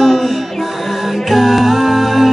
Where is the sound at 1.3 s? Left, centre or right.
Centre.